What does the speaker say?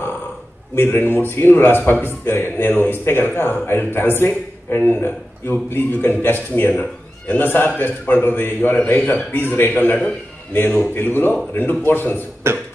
మీరు 2-3 సీన్లు రాసి పంపిస్తే నేను ఇస్తే కనుక I will translate and you please you can test me అన్నాడు. ఎన్నసార్ test పండ్రది, you are a writer, please write అన్నాడు. నేను తెలుగులో 2 పోర్షన్స్.